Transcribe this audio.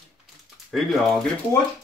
Или Агрикоч.